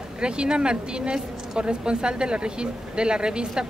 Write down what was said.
Regina Martínez, corresponsal de la revista.